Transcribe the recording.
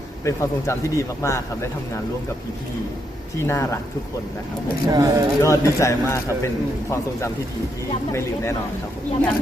เป็นความทรงจำที่ดีมากๆครับได้ทำงานร่วมกับพี่ๆที่น่ารักทุกคนนะครับผมก็ดีใจมากครับเป็นความทรงจำที่ดีที่ไม่ลืมแน่นอนครับผม